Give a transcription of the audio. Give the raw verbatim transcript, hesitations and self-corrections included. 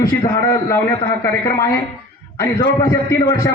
दिवशी झाडं लावण्याचा हा कार्यक्रम आहे आणि जवळपास या तीन वर्षा.